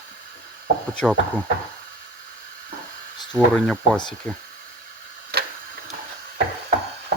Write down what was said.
Початку створення пасіки.